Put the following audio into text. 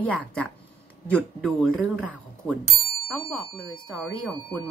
อยากจะ หยุดดูเรื่องราวของคุณ ต้องบอกเลย story ของคุณ